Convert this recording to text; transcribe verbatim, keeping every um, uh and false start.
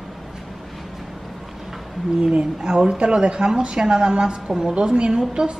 Miren, ahorita lo dejamos ya nada más como dos minutos.